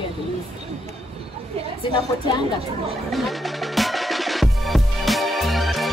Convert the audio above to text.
Zinapoteanga tu.